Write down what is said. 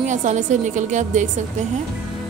आसानी से निकल के आप देख सकते हैं।